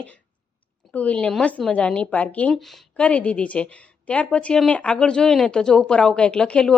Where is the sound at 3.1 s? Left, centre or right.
Left.